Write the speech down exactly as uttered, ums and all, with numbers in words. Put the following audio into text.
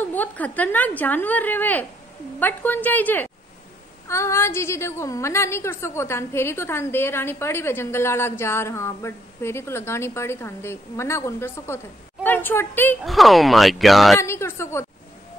बहुत खतरनाक जानवर रेवे, बट कौन जाइजे। हाँ हाँ जी जी देखो मना नहीं कर सको थान, फेरी तो थान देर आनी पड़ी वे जंगल आला जार। हाँ बट फेरी तो लगानी पड़ी थान, दे मना कौन कर सको थे। पर छोटी। Oh my God. मना नहीं कर सको।